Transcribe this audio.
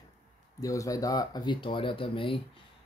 Deus vai dar a vitória também.